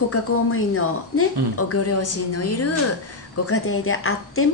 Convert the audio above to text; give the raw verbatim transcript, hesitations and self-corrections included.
国家公務員のね、うん。ご両親のいるご家庭であって。